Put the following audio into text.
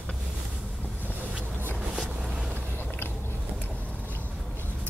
(no speech)